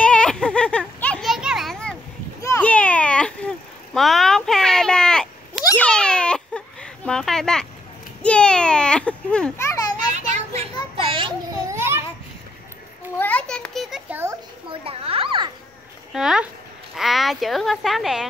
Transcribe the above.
Các bạn ơi. Yeah. 1 2 3. Yeah. 1 2 3. Yeah. Các bạn ở trên kia có chữ. Ngồi ở trên kia có chữ màu đỏ. Hả? À, chữ có sáng đèn.